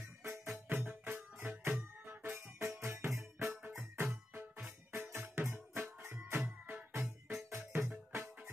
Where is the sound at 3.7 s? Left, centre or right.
Right.